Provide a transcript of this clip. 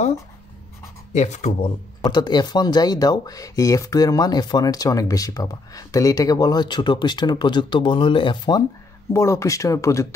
F2 বল। অর্থাৎ F1 যাই দাও, এই F2 এর মান F1 এর চেয়ে অনেক বেশি পাবা। তাহলে এটাকে বলা হয় ছোট পিস্টনের প্রযুক্ত বল হলো F1, বড় পিস্টনের প্রযুক্ত।